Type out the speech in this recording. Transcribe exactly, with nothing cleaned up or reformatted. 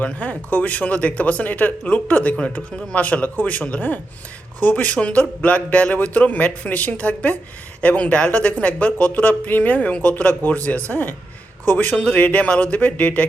হ্যাঁ, খুবই সুন্দর দেখতে পাচ্ছেন। এটা লুকটা দেখুন একটু সুন্দর, মাশাআল্লাহ খুবই সুন্দর। হ্যাঁ, খুবই সুন্দর ব্ল্যাক ডায়ালের ভিতরে ম্যাট ফিনিশিং থাকবে এবং ডায়ালটা দেখুন একবার কতটা প্রিমিয়াম এবং কতটা গর্জিয়াস। হ্যাঁ, খুবই সুন্দর, রেডিয়াম আলো দেবে, ডেট।